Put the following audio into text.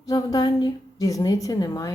завданні різниці немає.